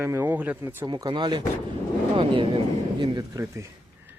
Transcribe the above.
Огляд на цьому каналі. А, ні, він відкритий.